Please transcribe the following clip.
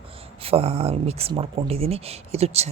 Mix ಮಾಡ್ಕೊಂಡಿದ್ದೀನಿ. ಇದು.